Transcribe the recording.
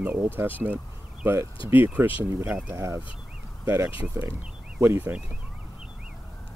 The Old Testament, but to be a Christian, you would have to have that extra thing. What do you think?